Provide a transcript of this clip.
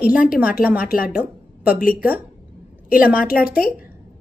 ఇలాంటి మాటలా మాట్లాడడం పబ్లిక్గా ఇలా మాట్లాడితే.